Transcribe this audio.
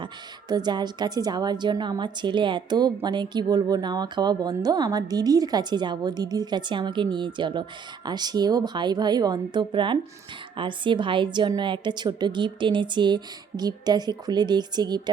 তো যার কাছে যাওয়ার জন্য আমার ছেলে এত মানে কি বলবো, নাওয়া খাওয়া বন্ধ, আমার দিদির কাছে যাব, দিদির কাছে আমাকে নিয়ে চলো। আর সেও ভাই ভাই অন্তপ্রাণ। আর সে ভাইয়ের জন্য একটা ছোট্ট গিফট এনেছে, গিফটটা সে খুলে দেখছে, গিফটটা।